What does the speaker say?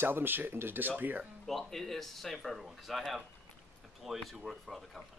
Sell them shit and just disappear. Well, it's the same for everyone, because I have employees who work for other companies.